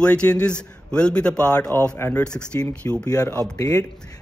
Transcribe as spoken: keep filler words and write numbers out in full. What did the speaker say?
U I changes will be the part of Android sixteen Q P R update.